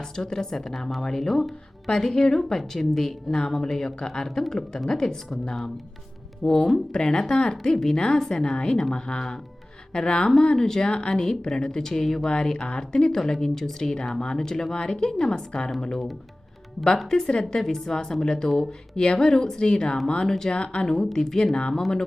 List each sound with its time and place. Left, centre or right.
0.0 s a woman's voice: centre
17.1 s a woman's voice: centre
20.2 s a woman's voice: centre
20.5 s a woman's voice: left